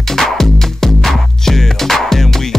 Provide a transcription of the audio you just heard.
Chill and we.